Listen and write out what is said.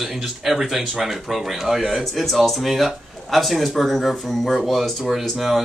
And just everything surrounding the program. Oh, yeah, it's awesome. I mean, I've seen this program go from where it was to where it is now, and